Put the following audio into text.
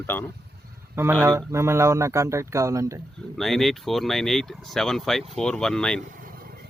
ఉంటాను. మిమ్మల్ని ఎవరన్నా కాంటాక్ట్ కావాలంటే? 9849875419.